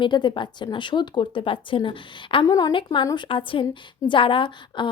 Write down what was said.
মেটাতে পারছে না, শোধ করতে পারছে না। এমন অনেক মানুষ আছেন যারা।